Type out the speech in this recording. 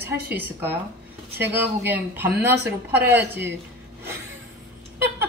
살 수 있을까요? 제가 보기엔 밤낮으로 팔아야지.